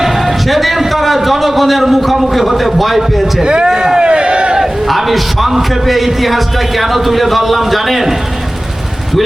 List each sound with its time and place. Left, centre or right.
0.0 s a man's voice: centre
3.4 s speech: right
3.7 s crowd: centre
4.9 s speech: centre